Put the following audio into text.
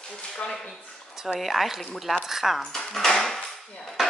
Dit kan ik niet. Terwijl je je eigenlijk moet laten gaan. Ja.